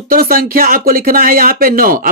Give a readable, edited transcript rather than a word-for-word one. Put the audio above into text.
सूत्र संख्या आपको लिखना है यहाँ पे 9।